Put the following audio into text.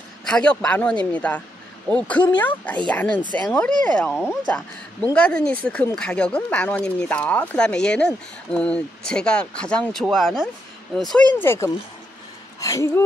가격 10,000원입니다. 오, 금이요? 아, 야는 쌩얼이에요. 자, 문가드니스 금 가격은 10,000원입니다. 그 다음에 얘는 제가 가장 좋아하는 소인제금. 아이고.